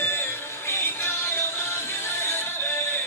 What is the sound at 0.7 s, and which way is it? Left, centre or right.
Music, left.